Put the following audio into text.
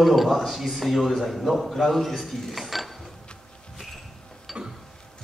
ヨーはシースリーオーデザインのクラウン ST です。